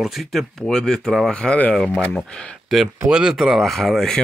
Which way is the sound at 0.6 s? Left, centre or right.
Centre.